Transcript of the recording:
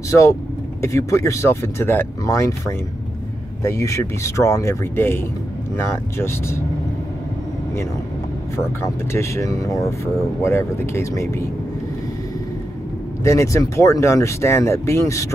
So if you put yourself into that mind frame that you should be strong every day, not just, you know, for a competition or for whatever the case may be, then it's important to understand that being